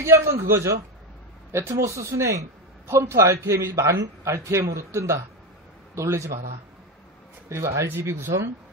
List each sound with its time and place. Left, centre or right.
0.0 s a man's voice: right
7.4 s speech: right